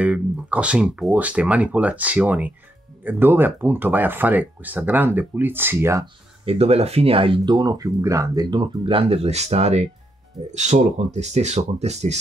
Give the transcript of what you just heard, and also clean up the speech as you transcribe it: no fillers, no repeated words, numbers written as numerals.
cose imposte, manipolazioni, dove appunto vai a fare questa grande pulizia e dove alla fine hai il dono più grande. Il dono più grande è restare solo con te stesso, con te stessa.